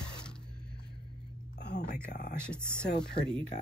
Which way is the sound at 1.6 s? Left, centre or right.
Left.